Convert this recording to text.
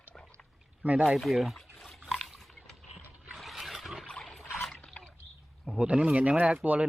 ไม่ได้พี่เออ โอ้โหตอนนี้มันเห็นยังไม่ได้สักตัวเลย